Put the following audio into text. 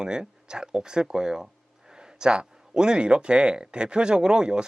잘 없을 거예요. 자, 오늘 이렇게 대표적으로